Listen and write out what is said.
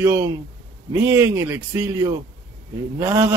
Ni en el exilio, nada.